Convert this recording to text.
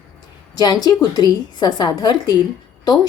ज्यांची कुत्री ससा धरतील तो.